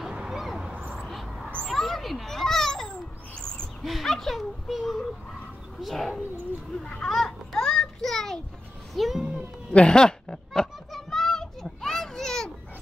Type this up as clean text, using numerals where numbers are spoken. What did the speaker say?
I can be airplane. I got a engine.